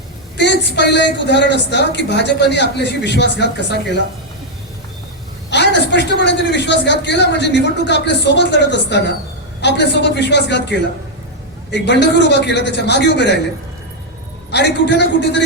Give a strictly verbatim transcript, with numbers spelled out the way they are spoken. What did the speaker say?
तेच पहिलं एक उदाहरण असतं की भाजपने आपल्याशी विश्वासघात कसा केला. आहे ना, स्पष्टपणे त्यांनी विश्वासघात केला. म्हणजे निवडणूक आपल्या सोबत लढत असताना आपल्यासोबत विश्वासघात केला, एक बंडखोर उभा केला, त्याच्या मागे उभे राहिले आणि कुठे ना कुठेतरी.